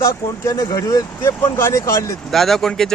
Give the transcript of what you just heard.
कोंडक्याने घडवेल ते पण गाणे काढले. दादा कोंडकेचे.